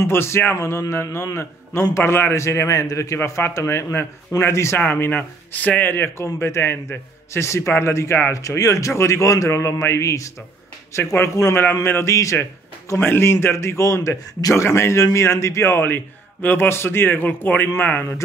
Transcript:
Possiamo non parlare seriamente, perché va fatta una disamina seria e competente se si parla di calcio. Io il gioco di Conte non l'ho mai visto. Se qualcuno me lo dice, com'è l'Inter di Conte, gioca meglio il Milan di Pioli, ve lo posso dire col cuore in mano.